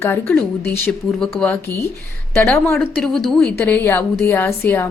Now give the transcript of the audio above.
ಅಧಿಕಾರಿಗಳು ಉದ್ದೇಶಪೂರ್ವಕವಾಗಿ ತಡ ಮಾಡುತ್ತಿರುವುದು ಇತರೆ ಯಾವುದೇ ಆಸೆ.